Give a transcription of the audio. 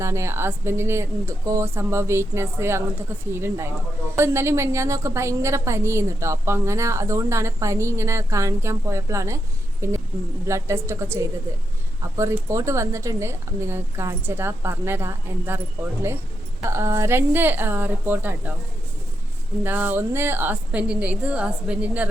എന്താണ് ഹസ്ബൻഡിന് എന്തൊക്കെയോ സംഭവം വീക്ക്നെസ് അങ്ങനത്തെ ഒക്കെ ഫീൽ ഉണ്ടായിരുന്നു. അപ്പോൾ ഇന്നലെ മെനിഞ്ഞാന്നൊക്കെ ഭയങ്കര പനിയായിരുന്നു കേട്ടോ. അപ്പോൾ അങ്ങനെ അതുകൊണ്ടാണ് പനി ഇങ്ങനെ കാണിക്കാൻ പോയപ്പോഴാണ് പിന്നെ ബ്ലഡ് ടെസ്റ്റൊക്കെ ചെയ്തത്. അപ്പോൾ റിപ്പോർട്ട് വന്നിട്ടുണ്ട്, നിങ്ങൾക്ക് കാണിച്ചു തരാം, പറഞ്ഞുതരാം എന്താ റിപ്പോർട്ടിൽ. രണ്ട് റിപ്പോർട്ടാട്ടോ. എന്താ ഒന്ന് ഹസ്ബൻഡിൻ്റെ, ഇത് ഹസ്ബൻഡിൻ്റെ.